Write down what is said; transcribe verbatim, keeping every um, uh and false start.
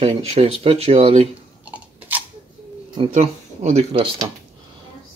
Xejn xejn speċjali. Intu, u dik lesta.